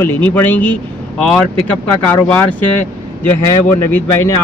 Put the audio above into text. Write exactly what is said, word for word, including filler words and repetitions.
लेनी पड़ेंगी। और पिकअप का कारोबार से जो है वो नवीद भाई ने।